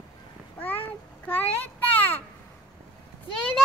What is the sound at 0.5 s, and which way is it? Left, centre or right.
Cat, left.